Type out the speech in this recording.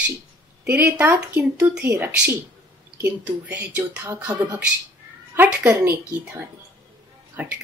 तेरे तात किंतु थे रक्षी, किंतु वह जो था खगभक्षी, हठ करने की ठानी। हठ।